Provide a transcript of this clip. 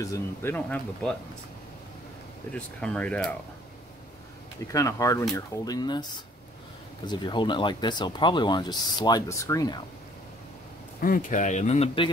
And they don't have the buttons. They just come right out. Be kind of hard when you're holding this, because if you're holding it like this, it'll probably want to just slide the screen out. Okay, and then the big